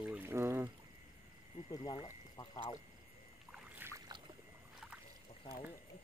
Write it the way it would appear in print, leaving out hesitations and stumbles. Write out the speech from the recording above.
มันเป็นหยังละ ปลาขาว ปลาขาว